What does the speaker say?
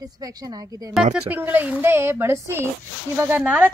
Satisfaction ಆಗಿದೆ. 4 ತಿಂಗಳ ಹಿಂದೆ ಬಳಸಿ ಇವಾಗ 4.